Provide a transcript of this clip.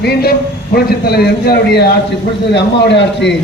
மீண்டும் புரட்சித் தலைவர் எம்ஜிஆருடைய ஆட்சி, புரட்சித் தலைவர் அம்மாவுடைய ஆட்சி.